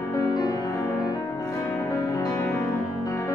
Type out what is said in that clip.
(no speech)